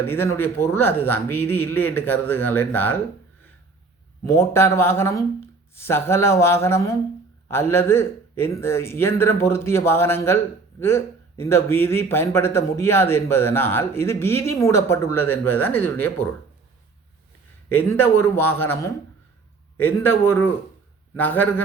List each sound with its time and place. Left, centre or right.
0.0 s a man's voice: centre
4.3 s a man's voice: centre
17.7 s a man's voice: centre